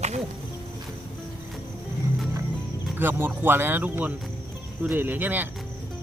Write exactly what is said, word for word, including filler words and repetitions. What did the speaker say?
เกือบหมดขวดเลยนะทุกคน ดูดิเหลือแค่เนี้ย